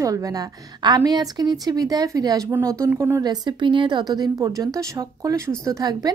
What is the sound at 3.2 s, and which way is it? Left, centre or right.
Speech, right.